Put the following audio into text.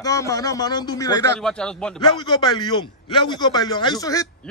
No, man, no, man, don't do me like that. Let we go by Leon. Let we go by Leon. I used to hit.